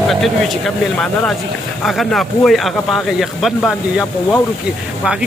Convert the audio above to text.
کتلي وي چې کوم مېلمانه راځي، هغه ناپوه، هغه په هغه یخبن باندې یا په واورو کې په هغې.